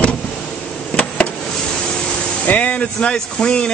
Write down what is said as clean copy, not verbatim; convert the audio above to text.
And it's a nice clean